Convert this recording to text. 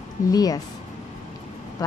Lees.